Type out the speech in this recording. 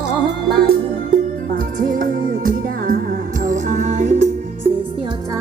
ใบ ฝากชื่อธิดาเอาไว้ เสียเสียวใจ